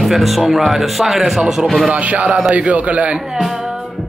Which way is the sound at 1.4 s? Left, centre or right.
Centre.